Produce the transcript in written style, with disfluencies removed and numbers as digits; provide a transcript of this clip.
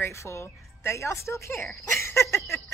Grateful that y'all still care.